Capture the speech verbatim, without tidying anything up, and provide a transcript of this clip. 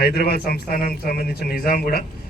హైదరాబాద్ సంస్థానానికి సంబంధించిన నిజాం కూడా.